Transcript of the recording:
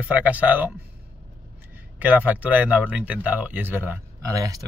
Fracasado que la factura de no haberlo intentado, y es verdad. Ahora ya estoy.